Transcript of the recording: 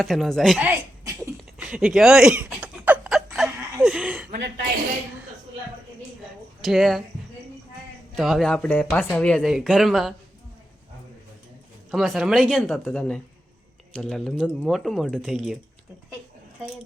ન જાય. એ કે ઓય. મને ટાઈટ વાઈટ, હું તો સુલા પર બેસી જાઉં. છે તો હવે આપણે પાછા વ્યા જઈએ ઘરમાં. હમાસર મળી ગયા ને તો તને એટલે મોટું મોટું થઈ ગયું. થઈ.